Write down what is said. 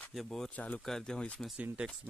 ये बोर चालू कर दिया हूँ इसमें सिंटेक्स।